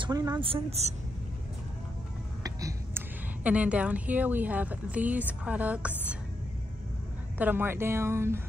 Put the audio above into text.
29 cents. And then down here we have these products that are marked down.